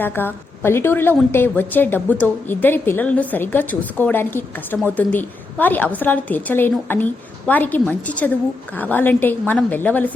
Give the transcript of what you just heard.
పల్లెటూరులో ఉంటే వచ్చే డబ్బుతో ఇద్దరి పిల్లలను సరిగ్గా చూసుకోవడానికి కష్టమవుతుంది. వారి అవసరాలు తీర్చలేను అని, వారికి మంచి చదువు కావాలంటే మనం వెళ్ళవలసి.